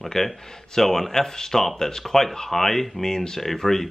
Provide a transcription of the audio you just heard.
Okay, so an f-stop that's quite high means a very